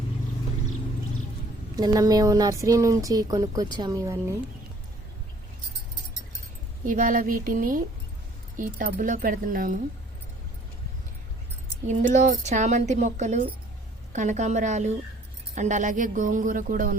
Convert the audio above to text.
నిన్న మేము నర్సరీ నుంచి కొనుక్కొచ్చాము ఇవన్నీ. ఇవాళ వీటిని ఈ టబ్బులో పెడుతున్నాము. ఇందులో చామంతి మొక్కలు, కనకాంబరాలు అండ్ అలాగే గోంగూర కూడా.